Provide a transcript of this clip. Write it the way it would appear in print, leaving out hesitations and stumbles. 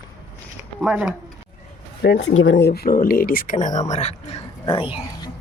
Friends, இங்கே பாருங்கள் எவ்வளோ லேடிஸ் கனகாமரம்.